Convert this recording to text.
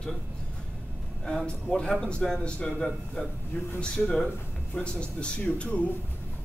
And what happens then is that you consider, for instance, the CO2.